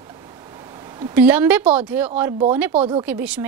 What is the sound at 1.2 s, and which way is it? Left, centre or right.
A woman's voice, centre.